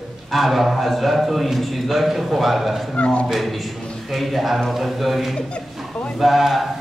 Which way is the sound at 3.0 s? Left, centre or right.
Left.